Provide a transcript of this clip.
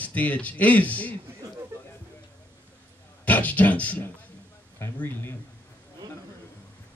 Stage is Taj Johnson. I'm real name.